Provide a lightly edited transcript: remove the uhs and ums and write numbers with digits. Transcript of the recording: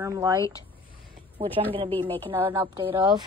Light, which I'm going to be making an update of.